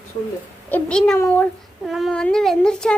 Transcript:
சொல்லு. எப்படி நம்ம வந்து வெந்துருச்சா.